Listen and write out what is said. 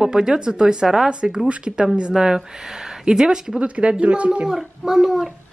Попадется Toys R Us, игрушки там, не знаю. И девочки будут кидать дротики. Манор, Манор.